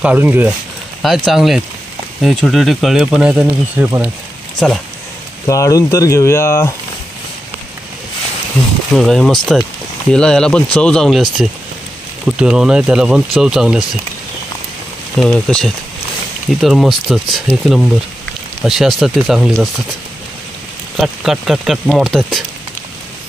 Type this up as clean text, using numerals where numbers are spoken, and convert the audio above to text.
काढून घेऊया. आहेत चांगले आहेत हे, छोटे छोटे कळे पण आहेत आणि दुसरे पण आहेत. चला काढून तर घेऊया. हे मस्त आहेत. याला पण चव चांगली असते. कुठे रोन आहे त्याला पण चव चांगली असते. हे बघा कसे आहेत. ही तर मस्तच, एक नंबर. असे असतात ते चांगलेच असतात. काट काट काट काट मोडतायत.